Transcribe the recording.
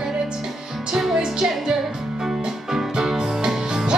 Credit to his gender.